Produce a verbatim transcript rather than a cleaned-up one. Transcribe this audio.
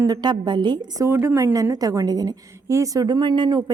ಒಂದು ಟಬ್ಬಲ್ಲಿ ಸೂಡು ಮಣ್ಣನ್ನು ತಗೊಂಡಿದ್ದೇನೆ. ಈ ಸುಡು ಮಣ್ಣನ್ನು ಉಪಯೋಗ.